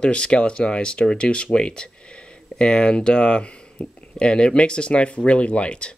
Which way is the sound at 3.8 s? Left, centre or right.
Left.